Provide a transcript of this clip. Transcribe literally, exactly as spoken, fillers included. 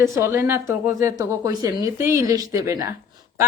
চলে না, তোকে যে তোকে কইছে এমনিতেই ইলিশ দেবে না।